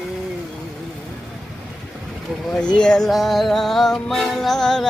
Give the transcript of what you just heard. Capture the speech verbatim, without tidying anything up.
Koyal Raman.